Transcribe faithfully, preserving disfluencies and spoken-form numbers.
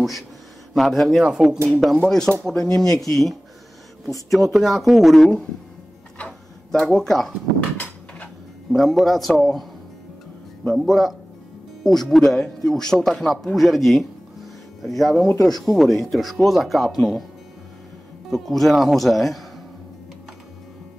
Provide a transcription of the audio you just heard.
Už nádherně nafouklý, brambory jsou podle mě měkký, pustilo to nějakou vodu, tak oka. Brambora co? Brambora už bude, ty už jsou tak na půl žerdi, takže já vemu trošku vody, trošku ho zakápnu, to kuře nahoře.